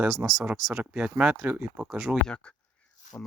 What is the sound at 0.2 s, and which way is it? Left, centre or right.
Speech, right.